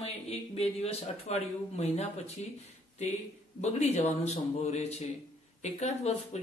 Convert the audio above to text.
1-2 દિવસ, અઠવાડિયું, મહિના પછી તે બગડી જવાનો સંભવ રહે છે. એકાદ વર્ષ.